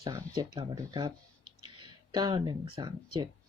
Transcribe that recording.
37เรามาดูครับ 9137